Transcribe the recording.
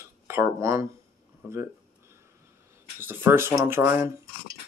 Part one of it. This is the first one I'm trying.